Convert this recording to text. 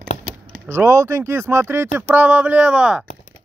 Желтенькие, смотрите вправо-влево.